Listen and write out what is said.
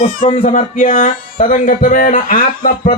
పుష్పం సమర్ప్య తదంగత్వేన ఆత్మ.